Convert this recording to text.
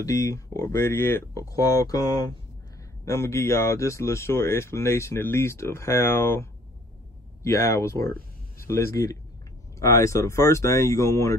Or better yet, a Qualcomm. Now I'm gonna give y'all just a little short explanation at least of how your hours work. So let's get it. All right, so the first thing you're gonna want to